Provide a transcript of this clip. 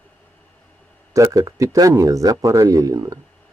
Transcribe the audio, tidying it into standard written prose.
так как питание запараллелено.